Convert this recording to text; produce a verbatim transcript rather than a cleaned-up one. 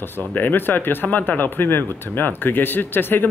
붙었어. 근데 엠에스알피가 삼만 달러가 프리미엄이 붙으면 그게 실제 세금